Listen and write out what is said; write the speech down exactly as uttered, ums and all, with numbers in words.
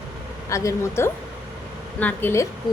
আগের মতো নারকেলের।